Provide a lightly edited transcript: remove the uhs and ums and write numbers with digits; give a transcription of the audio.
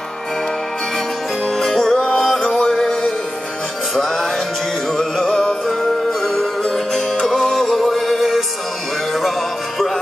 Run away, find you a lover, go away somewhere all bright.